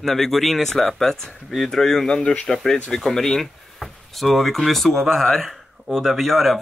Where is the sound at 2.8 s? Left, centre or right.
Centre.